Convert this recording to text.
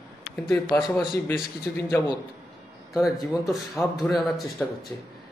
কিন্তু এর পাশাপাশি বেশ কিছুদিন যাবৎ তারা জীবন্ত সাপ ধরে আনার চেষ্টা করছে।